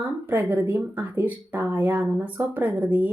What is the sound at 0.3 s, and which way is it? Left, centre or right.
Speech, right.